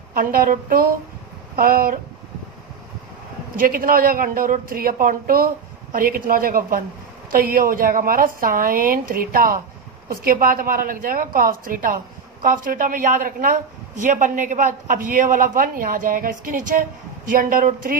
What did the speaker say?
Under root 2 और ये कितना हो जाएगा अंडर रूट 3 upon 2 और ये कितना हो जाएगा 1। तो ये हो जाएगा हमारा साइन थीटा। उसके बाद हमारा लग जाएगा cos theta. Cos theta में याद रखना ये बनने के बाद अब ये वाला 1 यहाँ जाएगा इसके नीचे, ये अंडर रूट 3।